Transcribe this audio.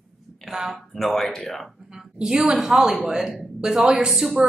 Yeah. No. No idea. Mm-hmm. You in Hollywood, with all your super